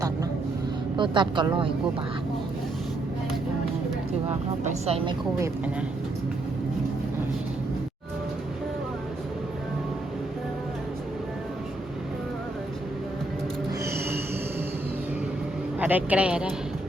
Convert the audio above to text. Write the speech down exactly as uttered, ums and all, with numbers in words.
ตัสเนาะ โลตัสก็ร้อยกว่าบาท อืมที่ว่าเข้าไปใส่ไมโครเวฟอะนะ อืม ได้แกร่ได้